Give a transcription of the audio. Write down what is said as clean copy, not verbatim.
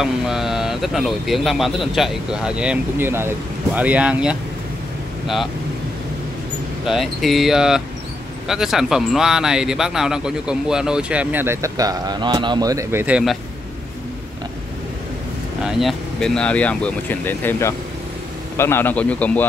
Rất là nổi tiếng, đang bán rất là chạy cửa hàng nhà em cũng như là của Ariang nhé. Đó. Đấy thì các cái sản phẩm loa này thì bác nào đang có nhu cầu mua lô cho em nha. Đấy, tất cả loa nó mới để về thêm đây. Đấy nhá, bên Ariang vừa mới chuyển đến thêm cho. Bác nào đang có nhu cầu mua.